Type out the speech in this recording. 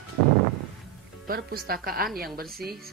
Perpustakaan yang bersih.